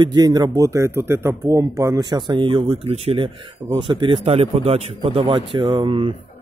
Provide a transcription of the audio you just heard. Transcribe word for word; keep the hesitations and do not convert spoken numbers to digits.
День работает вот эта помпа, но сейчас они ее выключили, потому что перестали подать, подавать эм,